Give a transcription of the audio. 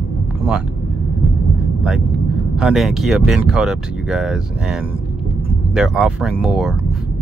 Come on. Like, Hyundai and Kia been caught up to you guys, and they're offering more.